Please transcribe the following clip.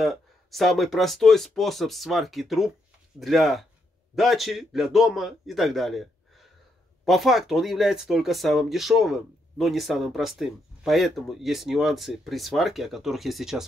Самый простой способ сварки труб для дачи, для дома и так далее. По факту он является только самым дешевым, но не самым простым. Поэтому есть нюансы при сварке, о которых я сейчас